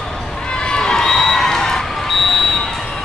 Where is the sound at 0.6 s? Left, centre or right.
Centre.